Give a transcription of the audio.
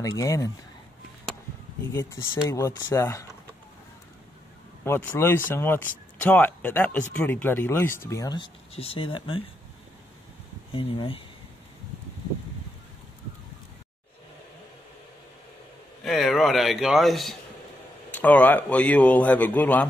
Again, and you get to see what's loose and what's tight. But that was pretty bloody loose, to be honest. Did you see that move? Anyway. Yeah, righto, guys. All right, well, you all have a good one.